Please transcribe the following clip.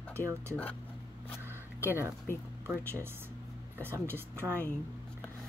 Deal to get a big purchase because I'm just trying.